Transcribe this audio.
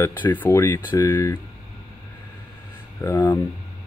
240 to